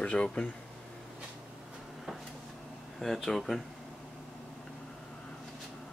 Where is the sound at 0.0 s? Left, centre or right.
Left.